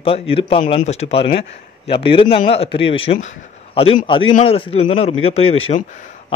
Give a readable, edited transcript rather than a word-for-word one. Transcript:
இருப்பாங்களான்னு first பாருங்கள். அப்படி இருந்தாங்கன்னா அது பெரிய விஷயம். அதுவும் அதிகமான ரசிகர்கள் இருந்தாலும் ஒரு மிகப்பெரிய விஷயம்.